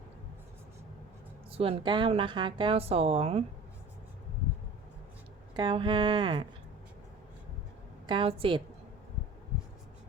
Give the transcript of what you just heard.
ส่วน 9 นะคะ 92 95 97